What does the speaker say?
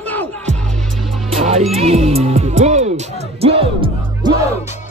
Ai, uou, uou, uou.